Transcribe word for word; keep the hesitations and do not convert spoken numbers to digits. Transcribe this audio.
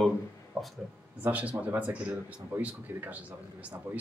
After. Zawsze jest motywacja, kiedy Luk jest na boisku, kiedy każdy zawodnik jest na boisku.